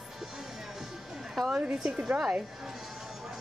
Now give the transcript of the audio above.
How long did these take to dry?